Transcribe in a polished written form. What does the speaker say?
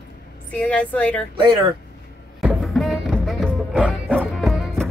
See you guys later. Later.